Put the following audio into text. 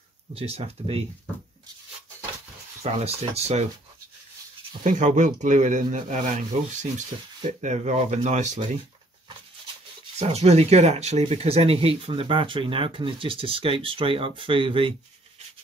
Will just have to be ballasted. So I think I will glue it in at that angle. Seems to fit there rather nicely. So that's really good actually, because any heat from the battery now can just escape straight up through the